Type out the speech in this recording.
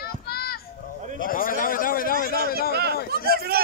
Давай, давай, давай, давай, давай, давай, давай.